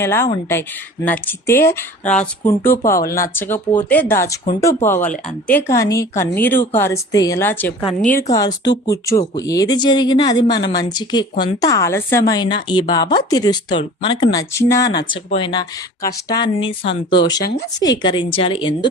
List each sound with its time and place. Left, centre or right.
0.0 s speech: centre
7.9 s a woman's voice: left
8.3 s a woman's voice: centre